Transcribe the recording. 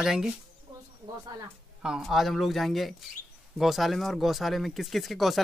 जाएंगे गौशाला। हाँ, आज हम लोग जाएंगे गौशाले में। और गौशाले में किस किस के गौशाले।